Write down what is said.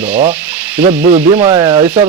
ಇವತ್ತು ಭೀಮಾ 5,000.